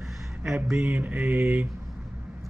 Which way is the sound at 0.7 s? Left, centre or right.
Right.